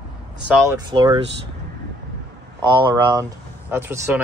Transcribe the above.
Solid floors all around. That's what's so nice.